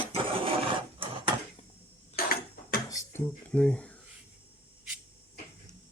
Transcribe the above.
Наступний.